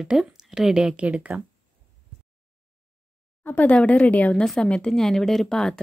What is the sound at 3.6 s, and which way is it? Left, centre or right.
Speech, left.